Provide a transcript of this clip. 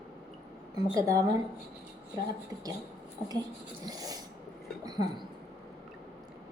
നമുക്കതാവാൻ പ്രാർത്ഥിക്കാം. ഓക്കെ.